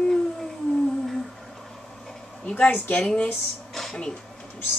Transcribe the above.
You guys getting this? I mean, you